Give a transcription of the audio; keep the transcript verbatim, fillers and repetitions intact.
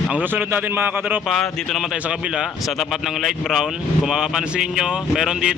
Ang susunod natin mga katropa, dito naman tayo sa kabila, sa tapat ng light brown. Kung mapapansin nyo, meron dito